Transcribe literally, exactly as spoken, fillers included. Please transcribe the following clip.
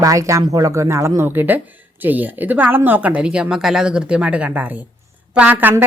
Back ആം ഹോളൊക്കെ ഒന്ന് അളന്ന് നോക്കിയിട്ട് ചെയ്യുക. ഇതിപ്പോൾ അളന്ന് നോക്കണ്ട, എനിക്ക് നമുക്കല്ലാതെ കൃത്യമായിട്ട് കണ്ടാൽ അറിയാം. അപ്പോൾ ആ കണ്ട.